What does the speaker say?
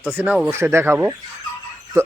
না, অবশ্যই দেখাবো। তো।